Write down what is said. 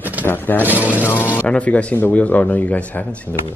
Got that going on. I don't know if you guys seen the wheels. Oh no, you guys haven't seen the wheels.